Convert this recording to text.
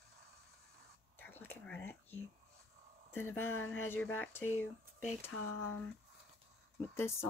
They're looking right at you. The divine has your back too. Big time. With this.